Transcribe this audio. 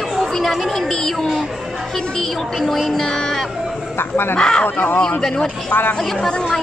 Yung movie namin, hindi yung Pinoy na Mananakot, oo. Yung ganun. Parang Yung parang.